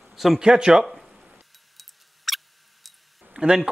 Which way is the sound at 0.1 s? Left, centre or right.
Centre.